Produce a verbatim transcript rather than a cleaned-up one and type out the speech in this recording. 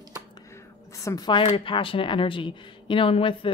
Some fiery, passionate energy. You know, and with